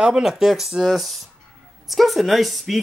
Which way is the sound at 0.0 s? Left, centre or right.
Centre.